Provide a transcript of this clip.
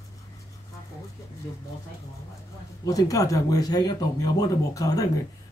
我先加就我請个豆苗，我都無卡等个。